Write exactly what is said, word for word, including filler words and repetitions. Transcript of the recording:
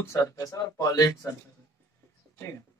Surface है और polished surface है, ठीक है।